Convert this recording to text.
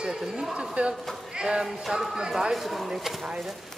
Zitten. Niet te veel zelf naar buiten gaan licht rijden.